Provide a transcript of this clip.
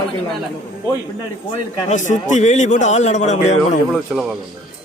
சுற்றி வேலி போட்டு ஆள் நடமாட முடியாம. எவ்வளவு செலவாகும்?